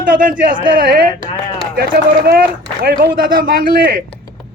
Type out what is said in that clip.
दादांची असणार आहे. त्याच्याबरोबर वैभव दादा मांगले.